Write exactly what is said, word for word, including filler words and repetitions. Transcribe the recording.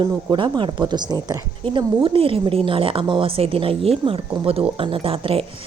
ಕೂಡ ಮಾಡ್ಬೋದು ಸ್ನೇಹಿತರೆ. ಇನ್ನು ಮೂರನೇ ರೆಮಿಡಿ ನಾಳೆ ಅಮಾವಾಸ್ಯೆ ದಿನ ಏನು ಮಾಡ್ಕೊಬೋದು ಅನ್ನೋದಾದರೆ.